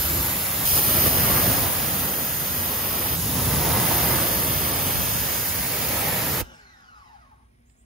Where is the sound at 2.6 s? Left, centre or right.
Centre.